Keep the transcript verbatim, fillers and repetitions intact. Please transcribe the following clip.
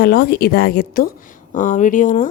Vlog ಇದಾಗಿತ್ತು. ವಿಡಿಯೋನ.